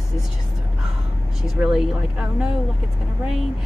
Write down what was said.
It's just, oh, she's really like, oh no, like it's gonna rain.